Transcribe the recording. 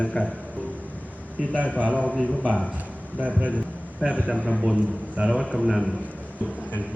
กัด ที่ใต้ฝารองมีพระบาทได้พระราชแพทย์ประจำตำบลสารวัตรกำนัน แห่ง